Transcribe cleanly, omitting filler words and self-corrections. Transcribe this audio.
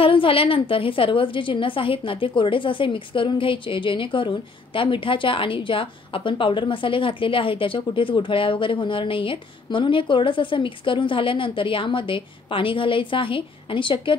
घालून झाल्यानंतर हे सर्व जे जिन्नस आहेत ना ते कोरडेच असे मिक्स करून घ्यायचे, जेणेकरून त्या मिठाच्या आणि ज्या आपण पावडर मसाले घातलेले आहेत त्याच्या कुठेच गुठळ्या वगैरे होणार नाहीयेत. म्हणून हे कोरडंच असं मिक्स करून झाल्यानंतर यामध्ये पाणी घालायचं आहे आणि शक्यतो.